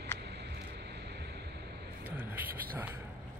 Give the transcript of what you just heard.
To je nešto staro.